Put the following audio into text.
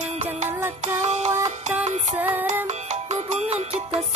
Janganlah kau waton serem, hubungan kita.